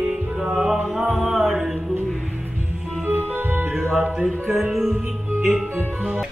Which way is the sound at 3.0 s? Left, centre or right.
Right.